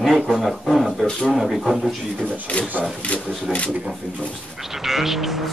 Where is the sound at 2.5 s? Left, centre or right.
Left.